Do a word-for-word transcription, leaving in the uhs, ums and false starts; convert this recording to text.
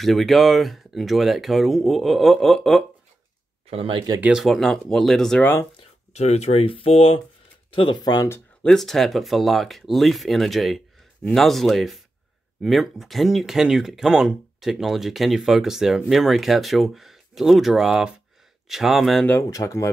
There we go. Enjoy that code. Ooh, oh, oh, oh, oh, oh. Trying to make you guess what not, what letters there are. Two, three, four. To the front. Let's tap it for luck. Leaf Energy. Nuzleaf. Mem can you, can you, come on, technology, can you focus there? Memory Capsule. Little Giraffe. Charmander. We'll chuck him over.